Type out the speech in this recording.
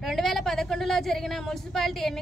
2011లో జరిగిన మున్సిపాలిటీ.